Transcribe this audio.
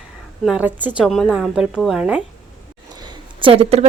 നിറച്ച് ചുമന്ന ആമ്പൽപ്പൂവാണ്. ചരിത്ര.